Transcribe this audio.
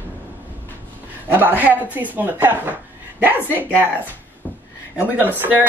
About a half a teaspoon of pepper. That's it, guys. And we're going to stir.